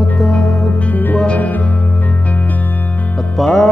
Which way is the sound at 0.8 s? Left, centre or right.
Left.